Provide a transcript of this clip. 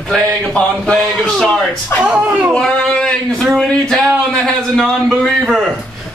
Plague upon plague of sharks whirling through any town that has a non-believer.